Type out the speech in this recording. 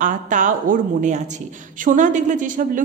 তা ওর মনে আছে। সোনা দেখলো যেসব লোক।